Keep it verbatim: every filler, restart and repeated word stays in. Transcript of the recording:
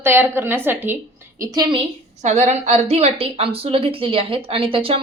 तयार करण्यासाठी इथे मी साधारण अर्धी वाटी आमसुलं घेतलेली आहेत आणि त्याच्या.